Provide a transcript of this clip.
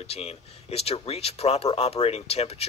Routine is to reach proper operating temperature.